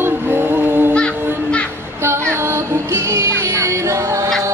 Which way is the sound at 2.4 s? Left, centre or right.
Right.